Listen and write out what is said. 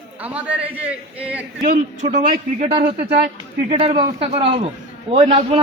আমাদের এই যে একজন ছোট ভাই ক্রিকেটার হতে চায়, ক্রিকেটার ব্যবস্থা করা হবো। ওই নাজমুল।